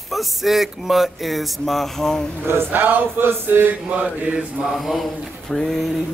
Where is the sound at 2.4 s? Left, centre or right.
Right.